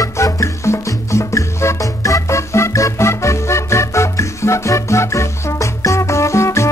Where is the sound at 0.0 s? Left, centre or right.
Left.